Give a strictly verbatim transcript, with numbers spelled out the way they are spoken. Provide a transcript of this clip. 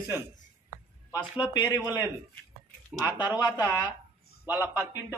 ఫస్ట్లో పేరు ఇవ్వలేదు. ఆ తర్వాత వాళ్ళ పక్కింటి.